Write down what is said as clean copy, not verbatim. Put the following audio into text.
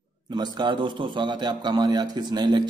नमस्कार दोस्तों, स्वागत है आपका हमारे आज के इस नए लेक्चर।